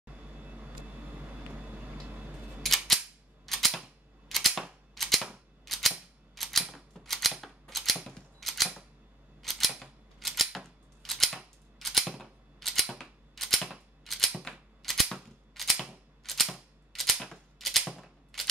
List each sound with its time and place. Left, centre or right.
0.0 s vehicle: right
2.6 s cap gun: centre
3.4 s a sound: centre
4.3 s camera: centre
4.9 s typewriter: centre
8.1 s a sound: centre
11.0 s scissors: centre
12.1 s typewriter: centre
14.8 s a sound: centre
15.5 s camera: centre
16.2 s cap gun: centre
16.9 s typewriter: centre
18.3 s shuffling cards: centre